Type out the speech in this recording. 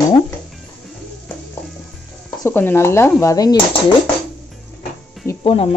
So கொஞ்சம் நல்லா வதங்கிடுச்சு. இப்போது நம்ம